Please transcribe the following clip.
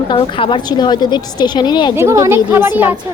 কারো খাবার ছিল হয়তো স্টেশনেরই একজনকে দিয়ে দিয়েছিলাম।